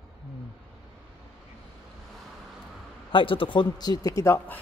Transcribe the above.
はい、ちょっと根治的な。